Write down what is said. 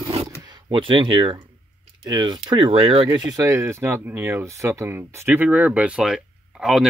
What's in here is pretty rare, I guess you say. It's not, you know, something stupid rare, but it's like I'll